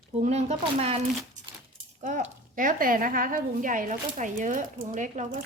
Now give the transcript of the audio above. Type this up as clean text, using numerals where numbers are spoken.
ถุงหนึ่งก็ประมาณ ก็แล้วแต่นะคะ ถ้าถุงใหญ่เราก็ใส่เยอะ ถุงเล็กเราก็